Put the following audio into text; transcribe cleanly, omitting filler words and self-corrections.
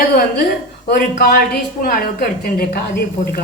மிளகு வந்து ஒரு 1/4 டீஸ்பூன் அளவுக்கு எடுத்துட்டுருக்கேன், அதையும் போட்டுக்கலாம்.